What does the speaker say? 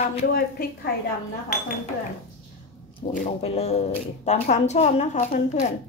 ตามด้วยพริกไทยดำนะคะเพื่อนๆ หมุนลงไปเลย ตามความชอบนะคะเพื่อนๆ